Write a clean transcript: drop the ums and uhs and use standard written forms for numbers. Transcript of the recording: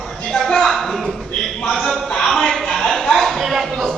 काका, एक माझं काम आहे, कराल काय? तुझं.